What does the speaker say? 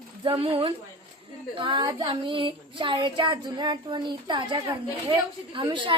जमून आज आम्ही शाळेच्या जुन्या आठवणी ताज्या करणार आहे. आम्ही.